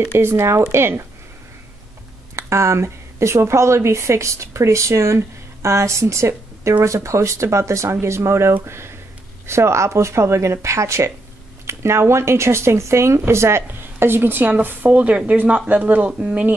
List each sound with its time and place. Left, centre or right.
0.0 s speech: right
2.3 s a woman's voice: right; by 16.5 s centre